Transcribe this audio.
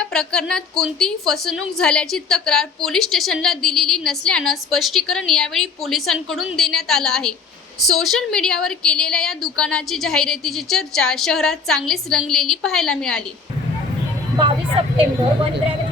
या प्रकरणात कोणतीही फसवणूक झाल्याची तक्रार पोलीस स्टेशनला दिलेली नसल्यानं स्पष्टीकरण यावेळी पोलिसांकडून देण्यात आलं आहे. सोशल मीडियावर केलेल्या या दुकानाची जाहिरातीची चर्चा शहरात चांगलीच रंगलेली पाहायला मिळाली. 22 September 1 gram.